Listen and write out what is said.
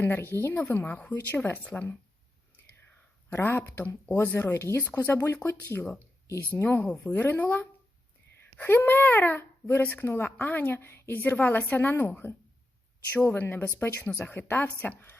Енергійно вимахуючи веслами. Раптом озеро різко забулькотіло, і з нього виринула. Химера! Вирискнула Аня і зірвалася на ноги. Човен небезпечно захитався.